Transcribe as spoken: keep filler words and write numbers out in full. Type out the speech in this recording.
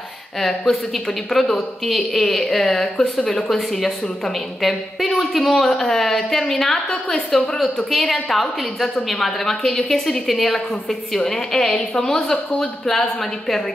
Eh, questo tipo di prodotti e eh, questo ve lo consiglio assolutamente. Penultimo eh, terminato, questo è un prodotto che in realtà ha utilizzato mia madre, ma che gli ho chiesto di tenere la confezione, è il famoso Cold Plasma di Perricone.